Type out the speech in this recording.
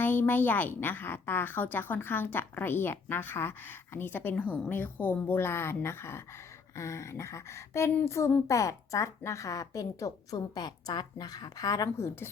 ไม่ใหญ่นะคะ ตาเขาจะค่อนข้างจะละเอียดนะคะ อันนี้จะเป็นหงส์ในโคมโบราณนะคะ นะคะ เป็นฟึม8จัดนะคะ เป็นจกฟึม8จัดนะคะ ผ้าทั้งผืนจะ